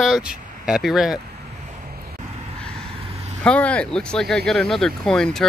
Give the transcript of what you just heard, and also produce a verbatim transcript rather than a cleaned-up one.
Pouch. Happy rat. All right, looks like I got another coin turtle.